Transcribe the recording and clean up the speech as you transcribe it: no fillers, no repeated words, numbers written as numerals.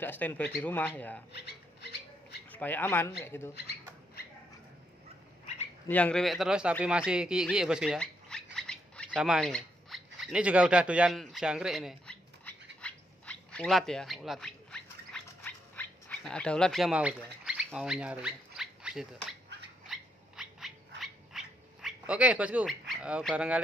Tidak standby di rumah ya, supaya aman kayak gitu. Ini yang riwik terus tapi masih kiyik-kiyik bosku ya. Sama ini. Ini juga udah doyan jangkrik ini. Ulat ya, ulat. Nah, ada ulat dia mau tuh, mau nyari situ. Oke bosku, barangkali.